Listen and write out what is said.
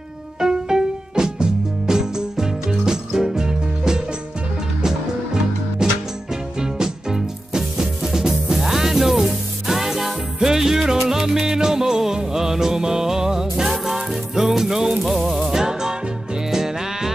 I know, you don't love me no more, no more, no, no more. And I.